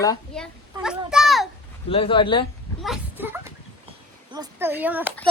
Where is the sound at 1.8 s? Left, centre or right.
Centre.